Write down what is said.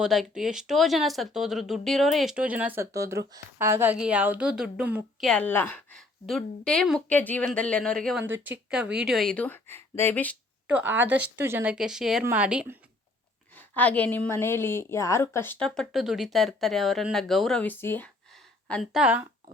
ಬೋದಾಗಿತ್ತು. ಎಷ್ಟೋ ಜನ ಸತ್ತೋದರು, ದುಡ್ಡಿರೋರೇ ಎಷ್ಟೋ ಜನ ಸತ್ತೋದರು. ಹಾಗಾಗಿ ಯಾವುದೂ ದುಡ್ಡು ಮುಖ್ಯ ಅಲ್ಲ, ದುಡ್ಡೇ ಮುಖ್ಯ ಜೀವನದಲ್ಲಿ ಅನ್ನೋರಿಗೆ ಒಂದು ಚಿಕ್ಕ ವೀಡಿಯೋ ಇದು. ದಯವಿಟ್ಟು ಆದಷ್ಟು ಜನಕ್ಕೆ ಶೇರ್ ಮಾಡಿ. ಹಾಗೆ ನಿಮ್ಮ ಮನೆಯಲ್ಲಿ ಯಾರು ಕಷ್ಟಪಟ್ಟು ದುಡಿತಾ ಇರ್ತಾರೆ ಅವರನ್ನು ಗೌರವಿಸಿ ಅಂತ.